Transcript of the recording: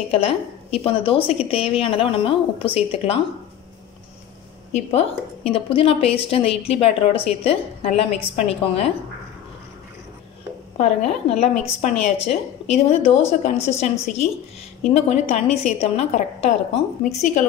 சேர்க்கலை. இப்போ அந்த தோசைக்கு தேவையான அளவு நம்ம உப்பு சேர்த்துக்கலாம். இப்போ இந்த புதினா பேஸ்ட்டு இந்த இட்லி பேட்டரோடு சேர்த்து நல்லா மிக்ஸ் பண்ணிக்கோங்க. பாருங்கள், நல்லா மிக்ஸ் பண்ணியாச்சு. இது வந்து தோசை கன்சிஸ்டன்சிக்கு இன்னும் கொஞ்சம் தண்ணி சேர்த்தோம்னா கரெக்டாக இருக்கும். மிக்சி.